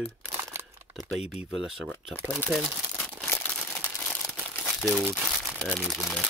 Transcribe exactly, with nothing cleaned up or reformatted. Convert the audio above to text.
The baby Velociraptor playpen, sealed, and he's in there.